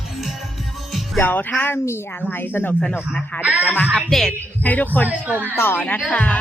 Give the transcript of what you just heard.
เดี๋ยวถ้ามีอะไรสนุกๆนะคะ เดี๋ยวจะมาอัปเดตให้ทุกคนชมต่อนะคะ